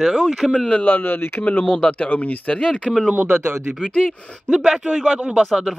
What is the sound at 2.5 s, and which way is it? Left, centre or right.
Speech, left.